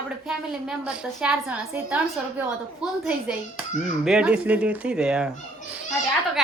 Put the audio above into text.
આપણે family member તો ચાર જણા છે, 300 રૂપિયામાં તો ફૂલ થઈ જાય. બે ડીશ લીધી હોય થઈ જાય, હા. હા, આ તો.